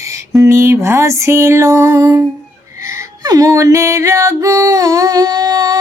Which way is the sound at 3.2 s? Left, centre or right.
Right.